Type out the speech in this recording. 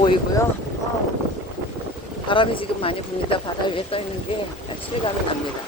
보이고요. 바람이 지금 많이 붑니다. 바다 위에 떠 있는 게 실감이 납니다.